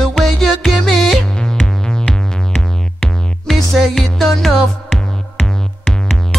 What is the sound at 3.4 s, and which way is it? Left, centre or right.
Music, centre.